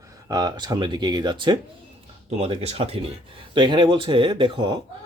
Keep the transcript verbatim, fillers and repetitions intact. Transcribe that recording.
আহ, সামনের দিকে এগিয়ে যাচ্ছে তোমাদেরকে সাথে নিয়ে। তো এখানে বলছে, দেখো।